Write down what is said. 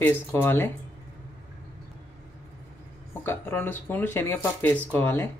వేసుకోవాలి. ఒక 2 స్పూన్లు శనగపప్పు వేసుకోవాలి.